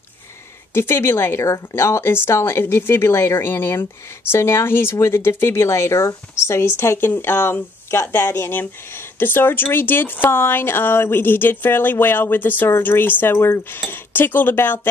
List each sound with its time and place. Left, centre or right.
0.7 s a woman's voice: left